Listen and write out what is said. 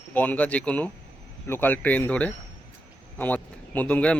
বনগাঁ যে কোনো local train ধরে আমার মধ্যমগ্রাম।